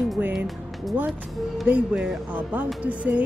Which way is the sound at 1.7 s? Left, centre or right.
Centre.